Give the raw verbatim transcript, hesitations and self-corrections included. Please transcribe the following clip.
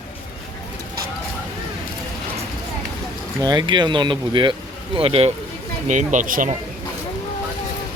Maggi ആണെന്നുകൊണ്ട് പുതിയ മറ്റേ main ഭക്ഷണം.